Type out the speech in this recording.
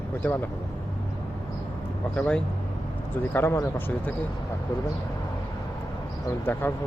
ওইটা ভালো হবে। ওকে ভাই, যদি কারো মনে কষ্ট দিয়ে থাকে মাফ করবেন। এবং দেখা হবে।